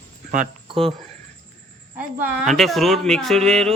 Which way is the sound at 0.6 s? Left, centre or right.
Right.